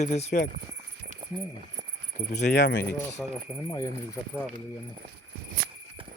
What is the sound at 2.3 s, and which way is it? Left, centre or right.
Speech, left.